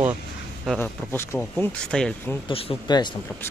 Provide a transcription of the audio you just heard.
Пропускного пункта стояли, ну, то, что упирались там пропускного.